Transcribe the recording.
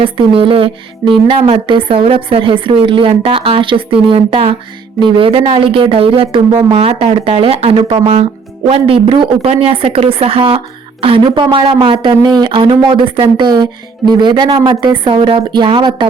ಪ್ರಶಸ್ತಿ ಮೇಲೆ ನಿನ್ನ ಮತ್ತೆ ಸೌರಭ್ ಸರ್ ಹೆಸರು ಇರಲಿ ಅಂತ ಆಶಿಸ್ತೀನಿ ಅಂತ ನಿವೇದನಾಳಿಗೆ ಧೈರ್ಯ ತುಂಬೋ ಮಾತಾಡ್ತಾಳೆ ಅನುಪಮ. ಒಂದಿಬ್ರು ಉಪನ್ಯಾಸಕರು ಸಹ ಅನುಪಮಾಳ ಮಾತನ್ನೇ ಅನುಮೋದಿಸಿದಂತೆ ನಿವೇದನಾ ಮತ್ತೆ ಸೌರಭ್ ಯಾವ